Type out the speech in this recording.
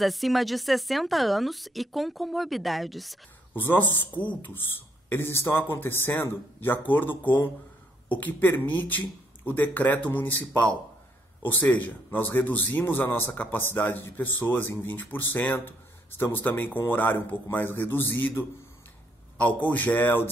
Acima de 60 anos e com comorbidades. Os nossos cultos, eles estão acontecendo de acordo com o que permite o decreto municipal. Ou seja, nós reduzimos a nossa capacidade de pessoas em 20%, estamos também com um horário um pouco mais reduzido, álcool gel,